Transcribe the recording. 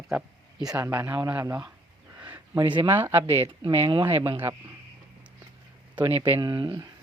กับอีสานบ้านเฮานะครับเนาะ มื้อนี้สิมาอัปเดตแมงงัวให้เบิ่งครับ ตัวนี้เป็น